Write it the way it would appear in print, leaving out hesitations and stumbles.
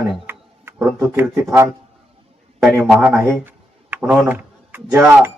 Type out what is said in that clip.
आहे, परंतु कीर्ती फार आणि महान आहे. म्हणून ज्या.